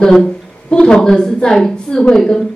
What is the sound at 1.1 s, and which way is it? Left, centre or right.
Speech, centre.